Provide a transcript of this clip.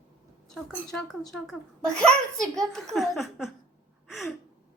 Çalkala çalkala çalkala. Bakar mısın, köpük oldu.